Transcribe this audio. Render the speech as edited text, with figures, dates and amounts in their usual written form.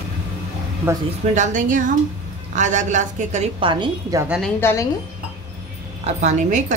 बस इसमें डाल देंगे हम आधा गिलास के करीब पानी, ज़्यादा नहीं डालेंगे। और पानी में एक